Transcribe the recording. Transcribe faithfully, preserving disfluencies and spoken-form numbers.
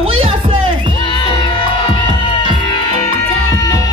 What y'all say?